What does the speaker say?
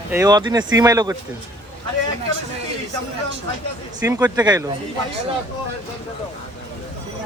এই অদিনে সিম আইলো করতে, সিম করতে গাইলো।